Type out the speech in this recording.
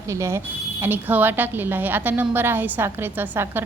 टाकलेली आहे आणि खवा टाकलेला आहे. आता नंबर आहे साखरेचा. साखर.